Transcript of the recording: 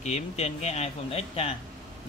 Kiếm trên cái iPhone X ha.